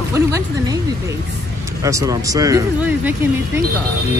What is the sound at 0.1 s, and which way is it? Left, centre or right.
Speech, centre.